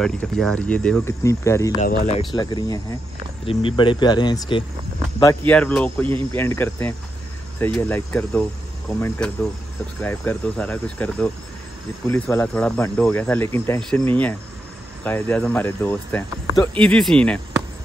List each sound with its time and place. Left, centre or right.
0.0 s speech: centre
1.8 s speech: left
5.5 s speech: centre